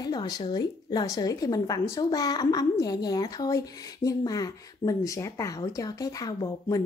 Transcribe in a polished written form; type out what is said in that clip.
Lò sưởi thì mình vặn số 3 ấm ấm nhẹ nhẹ thôi, nhưng mà mình sẽ tạo cho cái thau bột mình.